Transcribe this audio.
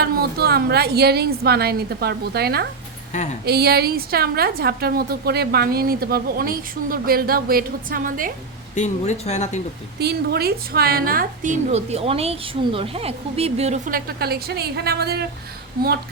মতো আমরা ইয়াররিংস বানায় নিতে পারবো, তাই না? হ্যাঁ। এই ইয়াররিংসটা আমরা ঝাপটার মতো করে বানিয়ে নিতে পারবো। অনেক সুন্দর বেলটা। ওয়েট হচ্ছে আমাদের 3 ভরি 6 আনা 3 রতি। 3 ভরি 6 আনা 3 রতি। অনেক সুন্দর, হ্যাঁ, খুবই বিউটিফুল একটা কালেকশন। এখানে আমাদের মটকা।